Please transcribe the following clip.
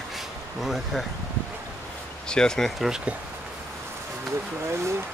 Ну, така. Зараз ми трошки. Звичайно.